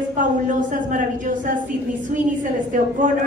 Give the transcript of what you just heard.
Fabulosas, maravillosas, Sydney Sweeney, Celeste O'Connor.